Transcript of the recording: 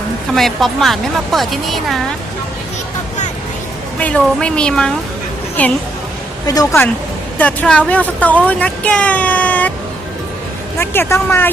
ทำไม Pop Mart ไม่มาเปิดที่นี่นะ ที่ Pop Mart ไหม ไม่รู้ไม่มีมั้ง เห็น ไปดูก่อน The Travel Store นักเก็ต นักเก็ตต้องมา